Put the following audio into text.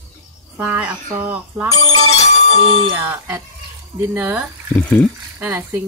5 or 4 o'clock, we at dinner. And I think.